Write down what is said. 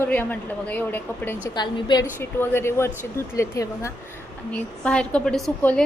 करूया म्हटलं. बघा, एवढ्या कपड्यांचे काल मी बेडशीट वगैरे वरचे धुतलेत हे बघा, आणि बाहेर कपडे सुकवले.